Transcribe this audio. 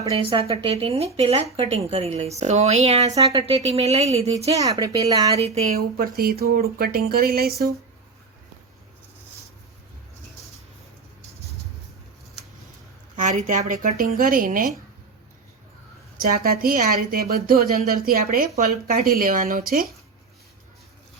આપણે સાકર ટેટીને પહેલાં કટિંગ કરી લઈશું. તો અહીંયા સાકર ટેટી મેં લઈ લીધી છે. આપણે પહેલાં આ રીતે ઉપરથી થોડુંક કટિંગ કરી લઈશું. આ રીતે આપણે કટિંગ કરીને ચાકાથી આ રીતે બધો જ અંદરથી આપણે પલ્પ કાઢી લેવાનો છે.